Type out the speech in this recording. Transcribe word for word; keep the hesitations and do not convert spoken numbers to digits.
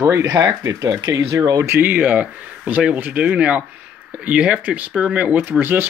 Great hack that uh, K zero G uh, was able to do. Now, you have to experiment with the resistance.